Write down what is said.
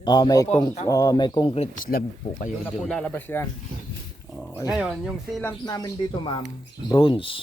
Oh, may concrete slab po kayo Doon na po doon. lalabas yan. Okay. Ngayon, yung sealant namin dito, ma'am, Bronze.